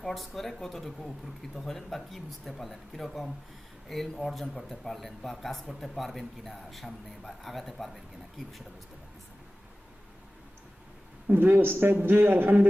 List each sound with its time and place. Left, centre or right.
0.0 s a man's voice: centre
11.3 s a man's voice: right